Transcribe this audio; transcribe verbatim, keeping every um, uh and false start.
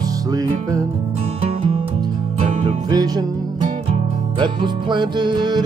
Sleeping, and a vision that was planted.